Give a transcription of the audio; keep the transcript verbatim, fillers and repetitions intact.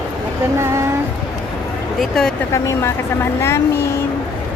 Ito na. Dito, ito kami mga kasamahan namin.